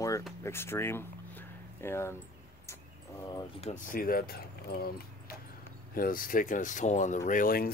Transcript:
More extreme, and you can see that has taken its toll on the railings.